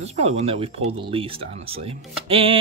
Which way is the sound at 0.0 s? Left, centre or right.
Centre.